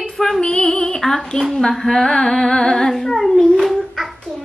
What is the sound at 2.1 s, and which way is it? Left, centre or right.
Singing, left.